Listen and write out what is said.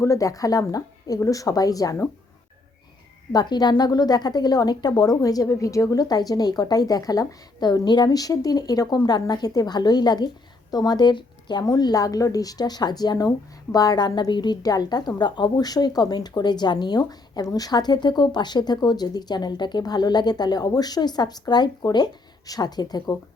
দেখালাম না, এগুলো সবাই জানো। বাকি রান্নাগুলো দেখাতে গেলে অনেকটা বড় হয়ে যাবে ভিডিওগুলো, তাই জন্য এই কটাই দেখালাম। তো নিরামিষের দিন এরকম রান্না খেতে ভালোই লাগে। তোমাদের কেমন লাগলো ডিশটা সাজানো বা রান্না বিউলির ডালটা তোমরা অবশ্যই কমেন্ট করে জানিও, এবং সাথে থেকো পাশে থেকো। যদি চ্যানেলটাকে ভালো লাগে তাহলে অবশ্যই সাবস্ক্রাইব করে সাথে থেকো।